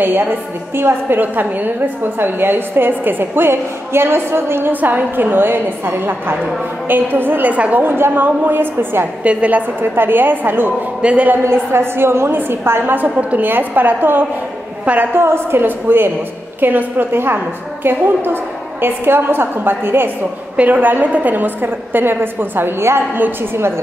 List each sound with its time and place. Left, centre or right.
0.0 s a woman's voice: right
4.7 s a woman's voice: right
7.8 s a woman's voice: right
9.2 s a woman's voice: right
9.8 s a woman's voice: right
11.0 s a woman's voice: right
11.5 s a woman's voice: right
20.5 s a woman's voice: right